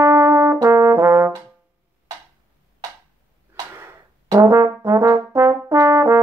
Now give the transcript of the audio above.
(no speech)